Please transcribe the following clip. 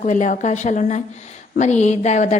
వెళ్ళే అవకాశాలు ఉన్నాయి. మరి దైవ.